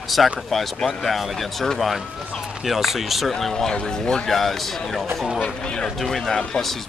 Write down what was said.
Sacrifice bunt down against Irvine, so you certainly want to reward guys, for doing that. Plus he's